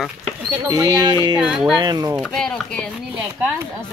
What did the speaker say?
Es que como ella ahorita anda, bueno. Pero que ni le alcanza. O sea,